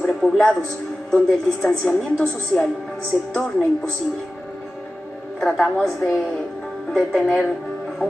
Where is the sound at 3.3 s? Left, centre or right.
Centre.